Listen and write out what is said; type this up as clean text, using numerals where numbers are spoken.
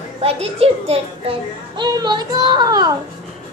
What did you think? Oh my God!